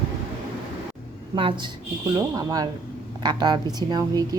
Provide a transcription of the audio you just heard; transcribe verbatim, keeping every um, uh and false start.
মাছগুলো আমার কাটা বেছে নেওয়া হয়ে গিয়ে।